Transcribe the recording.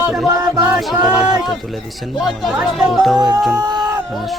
করে শিকারির হাতে তুলে দিচ্ছেন আমাদের। ওটাও একজন।